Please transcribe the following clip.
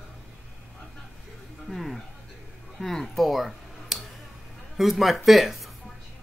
Four. Who's my fifth?